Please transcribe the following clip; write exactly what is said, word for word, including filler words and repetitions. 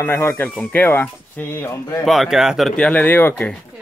Mejor que el conqueva. Sí, hombre. Porque a las tortillas le digo que...